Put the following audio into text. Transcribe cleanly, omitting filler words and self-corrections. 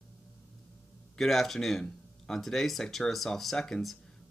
Good afternoon. On today's Secturasoft Seconds,